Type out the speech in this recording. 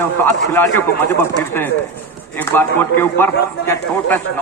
सात खिलाड़ियों को मजबूर फिर से एक बार कोर्ट के ऊपर क्या टोटल।